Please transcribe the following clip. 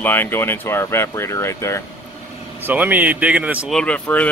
Line going into our evaporator right there. So let me dig into this a little bit further.